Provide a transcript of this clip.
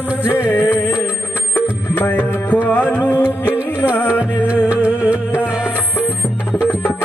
समझे मैं क़ालू इन्ना लिल्लाह।